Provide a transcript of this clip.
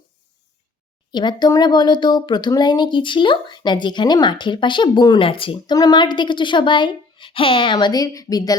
এবার তোমরা বলো তো প্রথম লাইনে কি ছিল? না, যেখানে মাঠের পাশে বন আছে। তোমরা মাঠ দেখেছো সবাই? হ্যাঁ, আমাদের বিদ্যালয়।